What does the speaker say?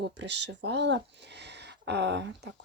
Пришивала. Так.